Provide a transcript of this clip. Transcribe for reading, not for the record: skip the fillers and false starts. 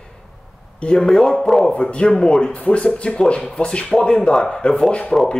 E a maior prova de amor e de força psicológica que vocês podem dar a vós próprios.